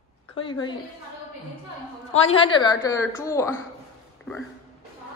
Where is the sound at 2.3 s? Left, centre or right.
Centre.